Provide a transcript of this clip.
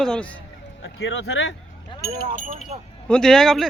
चालूच. केरो रे. कोणते हे आहे का आपले?